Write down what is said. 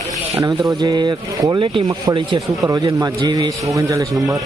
અને મિત્રો, જે ક્વોલિટી મગફળી છે સુપર વજનમાં G20 39 number.